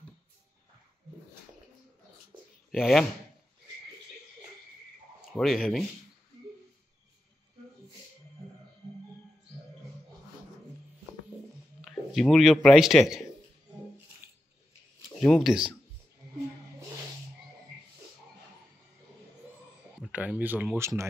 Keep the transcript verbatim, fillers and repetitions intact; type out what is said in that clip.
Yeah, I am. What are you having? Remove your price tag. Remove this. The time is almost nine.